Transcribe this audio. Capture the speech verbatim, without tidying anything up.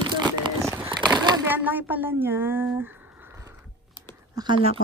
Grabe, ang laki pala niya. Akala ko.